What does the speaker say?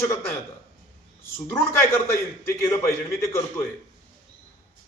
शकत नाही आता. सुधरून काय करता येईल ते केलं पाहिजे आणि मी ते करतोय.